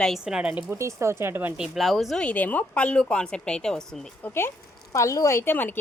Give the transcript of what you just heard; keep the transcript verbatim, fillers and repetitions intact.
ఇలా ఇస్తున్నాడండి. బుటీస్తో వచ్చినటువంటి బ్లౌజు. ఇదేమో పళ్ళు కాన్సెప్ట్ అయితే వస్తుంది. ఓకే, పళ్ళు అయితే మనకి.